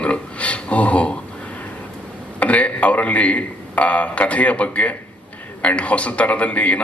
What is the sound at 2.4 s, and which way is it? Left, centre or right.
A man's voice, left.